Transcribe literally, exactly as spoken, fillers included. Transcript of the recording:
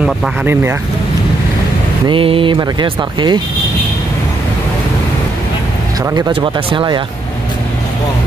Buat nahanin ya. Ini mereknya Starkey. Sekarang kita coba tesnya lah ya.